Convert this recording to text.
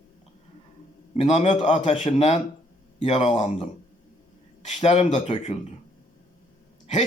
Minomyot atəşindən yaralandım. Dişlərim də töküldü. Heç.